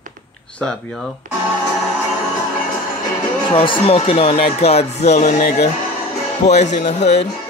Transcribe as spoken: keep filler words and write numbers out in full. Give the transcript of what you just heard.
What's up, y'all? So I'm smoking on that Godzilla, nigga. Boys in the hood.